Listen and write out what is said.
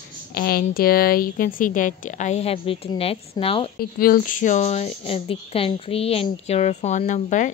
And you can see that I have written next. Now it will show the country and your phone number.